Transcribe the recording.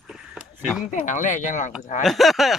ยิ้มตั้งแต่หลังแรกยังหลังสุดท้าย